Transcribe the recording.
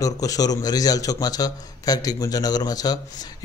डोरको showroom Rijal चोकमा छ, factory गुन्जनगरमा छ।